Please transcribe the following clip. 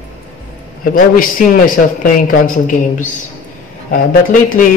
I've always seen myself playing console games, but lately